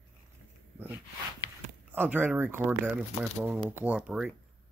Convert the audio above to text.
But I'll try to record that if my phone will cooperate.